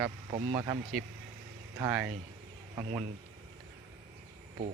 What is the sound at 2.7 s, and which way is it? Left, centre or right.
Speech, right.